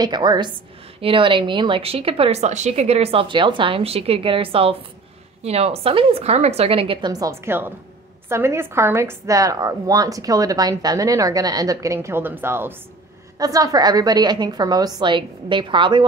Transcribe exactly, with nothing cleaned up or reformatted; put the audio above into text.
Make it worse. You know what I mean? Like, she could put herself, she could get herself jail time. She could get herself, you know, some of these karmics are gonna get themselves killed. Some of these karmics that are, want to kill the divine feminine are gonna end up getting killed themselves. That's not for everybody. I think for most, like, they probably